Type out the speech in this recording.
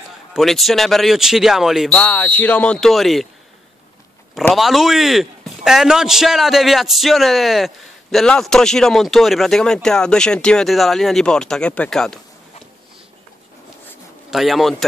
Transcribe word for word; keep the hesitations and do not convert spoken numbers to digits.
Punizione per gli Uccidiamoli, va Ciro Montori, prova lui e non c'è la deviazione dell'altro Ciro Montori, praticamente a due centimetri dalla linea di porta, che peccato. Tagliamonte.